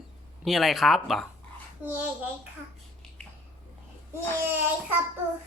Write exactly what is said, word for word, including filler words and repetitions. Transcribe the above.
นี่อะไรครับอ่ะ นี่อะไรครับ นี่อะไรครับ